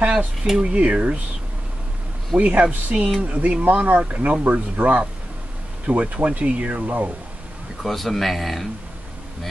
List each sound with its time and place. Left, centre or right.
0.0 s speech: right
2.3 s speech: right
3.6 s speech: right
7.8 s speech: centre